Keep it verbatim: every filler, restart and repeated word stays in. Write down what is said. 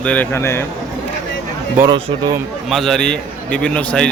আমাদের এখানে বড়, ছোট, মাঝারি বিভিন্ন সাইজ।